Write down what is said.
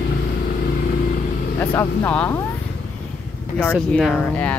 As of now, we are As of now. here At